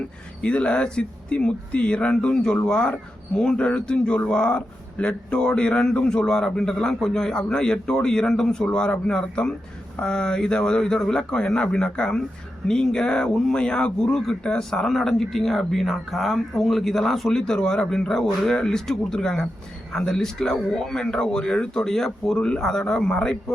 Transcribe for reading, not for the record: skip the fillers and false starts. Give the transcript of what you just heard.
இதில் சித்தி முத்தி இரண்டும் சொல்வார், மூன்றெழுத்தும் சொல்வார், எட்டோடு இரண்டும் சொல்வார் அப்படின்றதெல்லாம் கொஞ்சம் அப்படின்னா எட்டோடு இரண்டும் சொல்வார் அப்படின்னு அர்த்தம். இதோட விளக்கம் என்ன அப்படின்னாக்கா, நீங்கள் உண்மையாக குரு கிட்ட சரணடைஞ்சிட்டீங்க அப்படின்னாக்கா உங்களுக்கு இதெல்லாம் சொல்லி தருவார் அப்படின்ற ஒரு லிஸ்ட்டு கொடுத்துருக்காங்க. அந்த லிஸ்ட்டில் ஓம் என்ற ஒரு எழுத்துடைய பொருள், அதோட மறைப்பு.